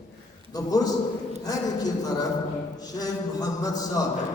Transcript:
9. Her iki taraf Şeyh Muhammed Sabir.